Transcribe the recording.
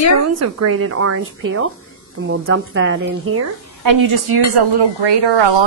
Spoons of grated orange peel, and we'll dump that in here. And you just use a little grater along.